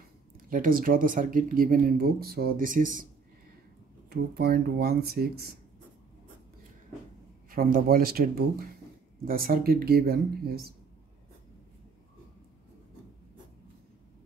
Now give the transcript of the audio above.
Let us draw the circuit given in book. So this is 2.16 from the Boylestad book. The circuit given is